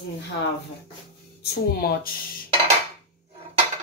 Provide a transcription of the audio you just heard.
Doesn't have too much.